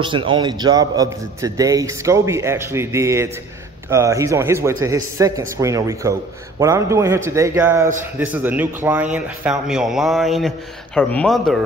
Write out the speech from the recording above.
First and only job of today, Scobie actually did. He's on his way to his second screen and recoat. What I'm doing here today, guys, this is a new client, found me online. Her mother